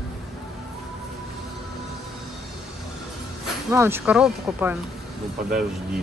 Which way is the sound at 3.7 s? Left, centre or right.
Centre.